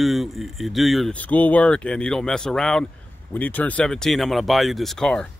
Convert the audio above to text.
You do your schoolwork and you don't mess around, when you turn 17, I'm going to buy you this car.